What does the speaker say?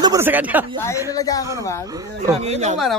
Ano ba sa kanya? Ay, inalagaan ko naman. Ito naman.